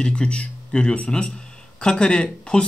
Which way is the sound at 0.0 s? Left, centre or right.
Centre.